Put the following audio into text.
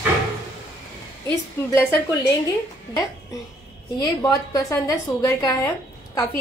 इस ब्लशर को लेंगे, ये बहुत पसंद है, शुगर का है, काफ़ी।